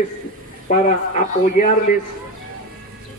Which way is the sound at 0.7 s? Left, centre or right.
Left.